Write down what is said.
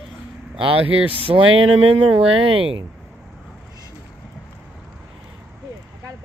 Out here slaying them in the rain. Here, I got a